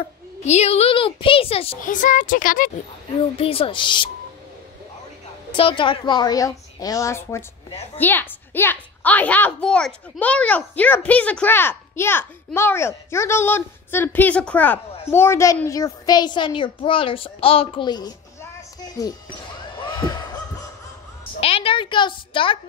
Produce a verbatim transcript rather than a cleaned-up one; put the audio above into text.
You little piece of sh- He's such a you little piece of sh- So Dark Mario, any last words? Yes, yes, I have words. Mario, you're a piece of crap. Yeah, Mario, you're the one that's a piece of crap. More than your face and your brother's ugly. And there goes Dark.